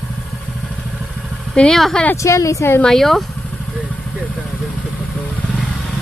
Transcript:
Venía a bajar a Chele y se desmayó. ¿Qué están haciendo? ¿Qué pasó?